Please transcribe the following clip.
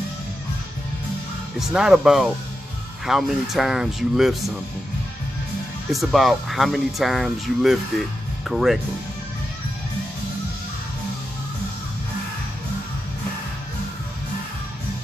It's not about how many times you lift something. It's about how many times you lift it correctly.